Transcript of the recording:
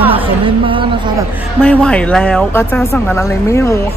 เขาแน่นมากนะคะแบบไม่ไหวแล้วอาจารย์สั่งอะไรไม่รู้